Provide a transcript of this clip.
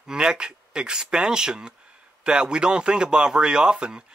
neck expansion that we don't think about very often.